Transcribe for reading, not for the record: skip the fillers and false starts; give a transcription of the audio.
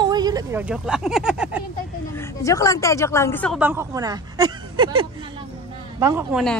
Where you live? Joke lang. Joke lang, te. Joke lang. Gusto ko Bangkok muna. Bangkok na lang muna. Bangkok muna.